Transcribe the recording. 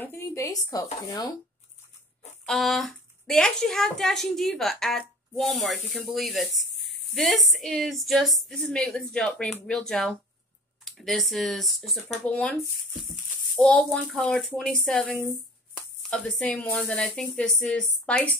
Anthony base coat, you know? They actually have Dashing Diva at Walmart, if you can believe it. This is made with this gel, Rainbow Real Gel. This is just a purple one. All one color, 27 of the same ones. And I think this is Spiced.